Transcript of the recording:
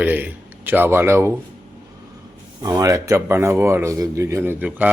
চা বানাবো, আমার এক কাপ বানাবো আর ওদের দুজনে দু কাপ।